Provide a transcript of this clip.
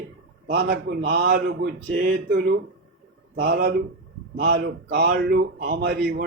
తనకు నాలుగు చేతులు, తలలు, నాలుగు కాళ్ళు అమరి.